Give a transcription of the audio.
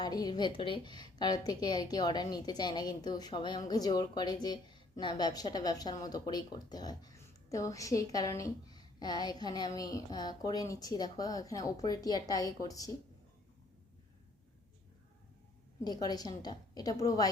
বাড়ির ভেতরে কারোর থেকে আর কি অর্ডার নিতে চাই না, কিন্তু সবাই আমাকে জোর করে যে না, ব্যবসাটা ব্যবসার মতো করেই করতে হয়। তো সেই কারণেই এখানে আমি করে নিচ্ছি। দেখো এখানে ওপরের টিয়ারটা আগে করছি ডেকোরেশনটা, এটা পুরো।